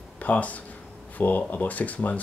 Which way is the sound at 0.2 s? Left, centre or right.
Left.